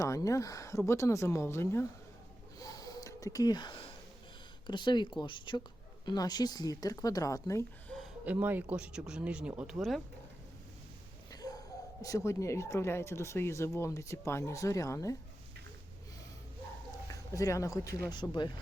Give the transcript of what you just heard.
Робота на замовлення. Такий красивий кошечок на 6 літр, квадратний. Має кошечок вже нижні отвори. Сьогодні відправляється до своєї замовниці пані Зоряни. Зоряна хотіла, щоб